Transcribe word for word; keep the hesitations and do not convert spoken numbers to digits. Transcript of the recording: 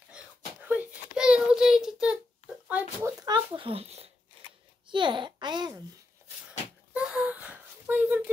Wait, you're the old lady that I bought the apple from. Yeah, I am. Ah, what are you gonna do?